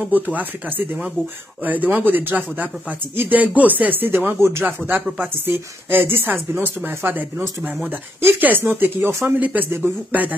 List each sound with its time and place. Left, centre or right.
0.1 s a woman's voice: right
4.4 s speech: right
5.2 s a woman's voice: right
7.6 s a woman's voice: right
9.4 s speech: right
9.7 s a woman's voice: right